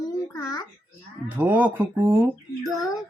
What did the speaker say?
ধো খুকু। দো।